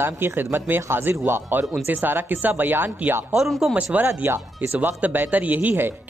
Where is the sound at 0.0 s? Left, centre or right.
Right.